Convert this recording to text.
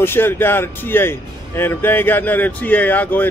Shut it down to TA. And if they ain't got nothing at TA, I'll go ahead.